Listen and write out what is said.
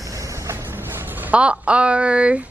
Uh-oh.